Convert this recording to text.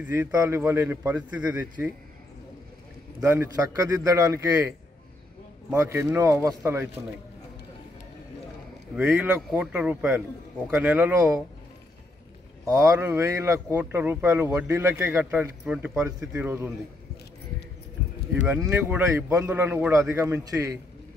జీతాలు ఇవ్వలేని పరిస్థితి తెచ్చి దాన్ని చక్కదిద్దడానికే మాకెన్నో అవస్థలు అవుతున్నాయి. వేల కోట్ల రూపాయలు ఒక నెలలో 6,000 కోట్ల రూపాయలు వడ్డీలకే కట్టాల్సినటువంటి పరిస్థితి ఈరోజు ఉంది. ఇవన్నీ కూడా ఇబ్బందులను కూడా అధిగమించి.